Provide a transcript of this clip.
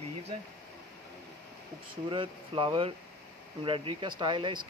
Sleeves हैं, खूबसूरत flower embroidery का स्टाइल है। इसके।